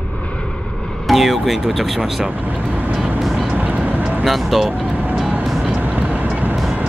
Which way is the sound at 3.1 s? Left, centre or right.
Centre.